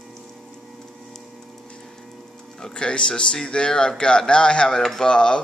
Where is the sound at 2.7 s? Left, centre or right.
Left.